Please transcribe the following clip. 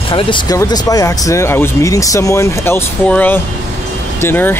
Kind of discovered this by accident. I was meeting someone else for a dinner.